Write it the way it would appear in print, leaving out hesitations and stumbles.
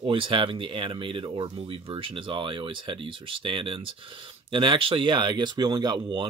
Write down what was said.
Always having the animated or movie version is all I always had to use for stand-ins. And actually, yeah, I guess we only got one.